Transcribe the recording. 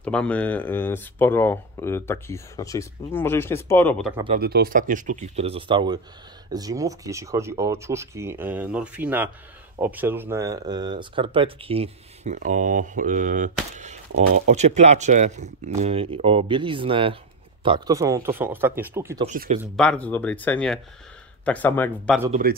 To mamy sporo takich, znaczy może już nie sporo, bo tak naprawdę to ostatnie sztuki, które zostały z zimówki, jeśli chodzi o ciuszki Norfina, o przeróżne skarpetki, o ocieplacze, o bieliznę. Tak, to są ostatnie sztuki, to wszystko jest w bardzo dobrej cenie. Tak samo jak w bardzo dobrej